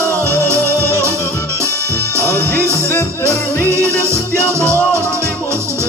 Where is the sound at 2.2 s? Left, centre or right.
Left.